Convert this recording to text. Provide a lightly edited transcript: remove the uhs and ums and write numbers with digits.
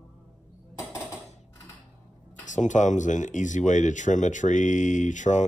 Sometimes an easy way to trim a tree trunk